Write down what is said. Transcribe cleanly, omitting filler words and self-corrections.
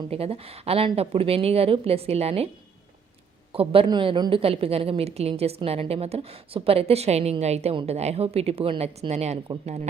ఉంటాయి కదా, అలాంటప్పుడు వెనిగరు ప్లస్ ఇలానే కొబ్బరి నూనె రెండు కలిపి కనుక మీరు క్లీన్ చేసుకున్నారంటే మాత్రం సూపర్ అయితే షైనింగ్ అయితే ఉంటుంది. I hope ఈ టిప్ కూడా నచ్చిందని అనుకుంటున్నాను.